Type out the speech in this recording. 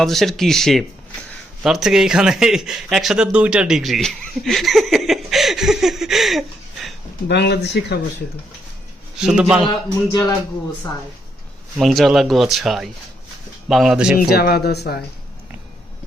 বাংলাদেশের কি শেপ, তার থেকে এখানে একসাথে দুইটা ডিগ্রি। বাংলাদেশি খাবার শুধু। শুধু মুংজালা গো সাই। মাংজালা গোছাই বাংলাদেশের food। মুংজালা দা সাই।